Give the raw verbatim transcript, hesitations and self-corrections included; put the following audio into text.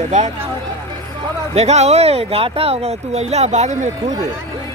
देखा ओए घाटा होगा तू अइला बाद में खुद।